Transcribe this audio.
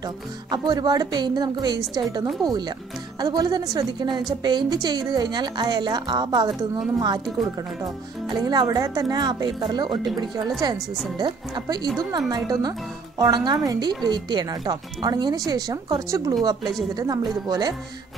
കേട്ടോ. അപ്പോൾ ഒരുപാട് പെയിൻറ്റ് നമുക്ക് വേസ്റ്റ് ആയിട്ടൊന്നും പോവില്ല. അതുപോലെ തന്നെ ശ്രദ്ധിക്കണമെന്ന് വെച്ചാൽ പെയിൻറ്റ് ചെയ്ത് കഴിഞ്ഞാൽ ആ ഇല ആ ഭാഗത്തു നിന്നൊന്ന് മാറ്റി കൊടുക്കണം കേട്ടോ. അല്ലെങ്കിൽ അവിടെ തന്നെ ആ പേപ്പറിൽ ഒട്ടിപ്പിടിക്കാനുള്ള ചാൻസസ് ഉണ്ട്. അപ്പോൾ ഇതും നന്നായിട്ടൊന്ന് ഉണങ്ങാൻ വേണ്ടി വെയിറ്റ് ചെയ്യണം കേട്ടോ. ഉണങ്ങിയതിന് ശേഷം കുറച്ച് ഗ്ലൂ അപ്ലൈ ചെയ്തിട്ട് നമ്മളിതുപോലെ